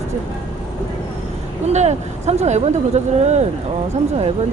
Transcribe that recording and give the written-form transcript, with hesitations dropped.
근데 삼성 에버랜드 근로자들은 삼성 에버랜드.